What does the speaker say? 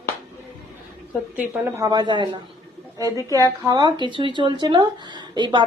সত্যি মানে ভাবা যায় না। এদিকে এক হাওয়া, কিছুই চলছে না। এই।